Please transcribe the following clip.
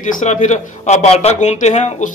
जिस तरह फिर आप आटा गूंदते हैं उस।